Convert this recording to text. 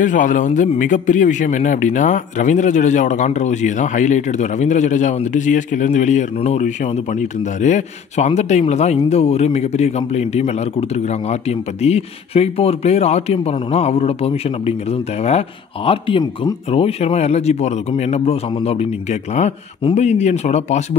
So அதில் வந்து மிகப்பெரிய விஷயம் என்ன அப்படின்னா ரவீந்திர ஜடேஜாவோட கான்ட்ரவர்சியை தான் ஹைலைட் எடுத்து ரவீந்திர ஜடேஜா வந்துட்டு சிஎஸ்கேலேருந்து வெளியேறணும்னு ஒரு விஷயம் வந்து பண்ணிட்டு இருந்தார். ஸோ அந்த டைமில் தான் இந்த ஒரு மிகப்பெரிய கம்ப்ளைண்ட்டையும் எல்லாரும் கொடுத்துருக்குறாங்க ஆர்டிஎம் பற்றி. ஸோ இப்போ ஒரு பிளேயர் ஆர்டிஎம் பண்ணணும்னா அவரோட பெர்மிஷன் அப்படிங்கிறதும் தேவை. ஆர்டிஎம்க்கும் ரோஹித் சர்மா எல்எஸ்ஜி போகிறதுக்கும் என்ன ப்ரோ சம்மந்தம் அப்படின்னு நீங்கள் கேட்கலாம். மும்பை இந்தியன்ஸோட பாசிபிள்